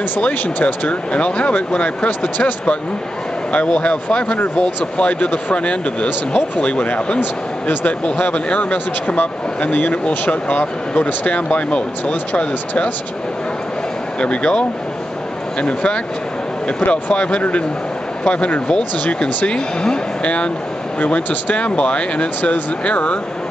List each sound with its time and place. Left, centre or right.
0.3 s speech: left
0.8 s speech: left
2.0 s speech: left
3.5 s speech: left
14.2 s speech: left
15.6 s speech: left